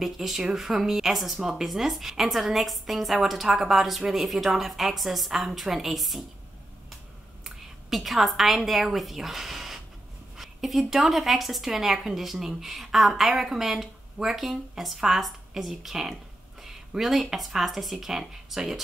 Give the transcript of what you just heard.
Big issue for me as a small business. And so the next things I want to talk about is really if you don't have access to an AC, because I'm there with you. If you don't have access to an air conditioning, I recommend working as fast as you can. Really as fast as you can. So your